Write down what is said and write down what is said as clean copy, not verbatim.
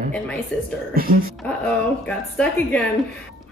And my sister. Uh-oh, got stuck again.